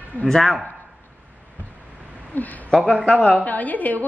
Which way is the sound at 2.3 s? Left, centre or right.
Left.